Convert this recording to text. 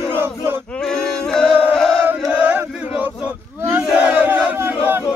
Trabzon, bize her yer Trabzon, güzel yer Trabzon.